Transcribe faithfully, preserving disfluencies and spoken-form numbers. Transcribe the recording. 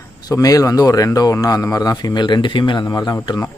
So male வந்து ஒரு ரெண்டோ ஒன்றோ அந்த மாதிரி தான் ஃபீமேல், ரெண்டு ஃபீமேல் அந்த மாதிரி தான் விட்டுருந்தோம்.